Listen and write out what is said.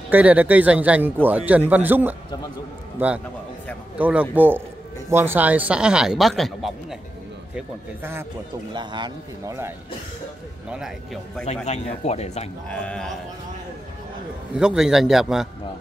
Cây này là cây rành rành của Trần Văn Dũng ạ. Trần Văn Dũng. Vâng. Câu lạc bộ Bonsai xã Hải Bắc này. Nó bóng này. Thế còn cái da của Tùng La Hán thì nó lại kiểu dành dành của để dành. Gốc rành rành đẹp mà. Vâng.